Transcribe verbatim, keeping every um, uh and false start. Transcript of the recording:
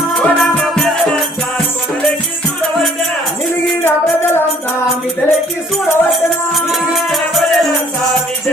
నిలిగిన ప్రజలంతా మిద్దెలెక్కి చూడవచ్చనా.